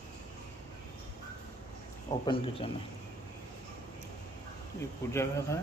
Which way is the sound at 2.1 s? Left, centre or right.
Centre.